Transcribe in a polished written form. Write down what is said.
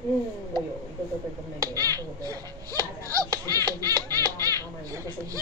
我有一个哥哥一个妹妹，然后我的大家是10个兄弟姐妹，妈妈有一个兄弟。